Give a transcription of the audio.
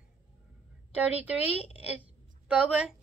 33 is Boba.